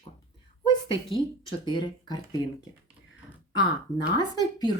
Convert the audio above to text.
Ось такі чотири картинки. А назви пір.